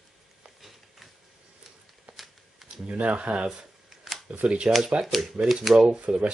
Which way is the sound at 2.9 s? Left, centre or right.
Right.